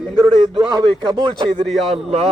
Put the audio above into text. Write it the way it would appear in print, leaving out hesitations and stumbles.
எங்களுடைய துஆவை கபூல் செய்திரியா அல்லாஹ்.